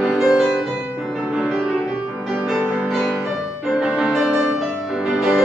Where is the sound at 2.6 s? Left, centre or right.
Right.